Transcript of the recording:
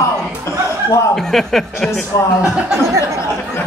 Wow. Just wow.